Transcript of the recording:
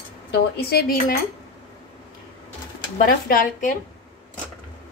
तो इसे भी मैं बर्फ़ डालकर।